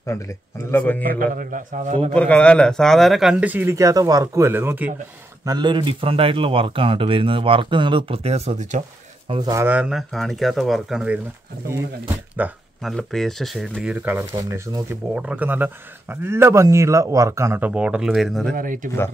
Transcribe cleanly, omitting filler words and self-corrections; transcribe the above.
കണ്ടില്ലേ, നല്ല ഭംഗിയുള്ള കളറുകളാ. സൂപ്പർ കളർ അല്ലേ? സാധാരണ കണ്ട് ശീലിക്കാത്ത വർക്കും അല്ലേ? നോക്കി, നല്ലൊരു ഡിഫറെന്റ് ആയിട്ടുള്ള വർക്കാണ് കേട്ടോ വരുന്നത്. വർക്ക് നിങ്ങൾ പ്രത്യേകം ശ്രദ്ധിച്ചോ, നമ്മൾ സാധാരണ കാണിക്കാത്ത വർക്കാണ് വരുന്നത്. ഈ ഇതാ നല്ല പേസ്റ്റ് ഷെയ്ഡിൽ ഈ ഒരു കളർ കോമ്പിനേഷൻ നോക്കി, ബോർഡറൊക്കെ നല്ല നല്ല ഭംഗിയുള്ള വർക്കാണ് കേട്ടോ ബോർഡറിൽ വരുന്നത്. വെറൈറ്റി. ഇതാ.